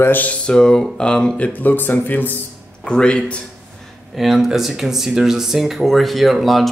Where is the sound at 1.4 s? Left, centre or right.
Left.